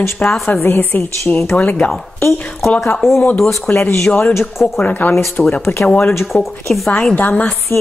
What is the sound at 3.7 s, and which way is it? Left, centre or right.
Speech, left.